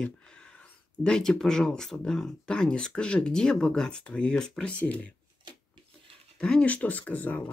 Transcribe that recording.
Дайте, пожалуйста, да. Таня, скажи, где богатство? Ее спросили. Таня что сказала?